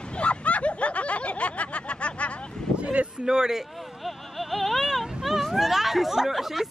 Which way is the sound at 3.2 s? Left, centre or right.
Centre.